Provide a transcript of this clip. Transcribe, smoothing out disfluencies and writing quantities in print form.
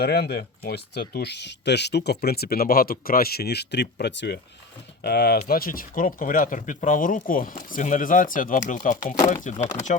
Оренди. Ось це теж штука, в принципі, набагато краще, ніж тріп працює. Значить, коробка варіатор під праву руку, сигналізація, два брелка в комплекті, два ключа.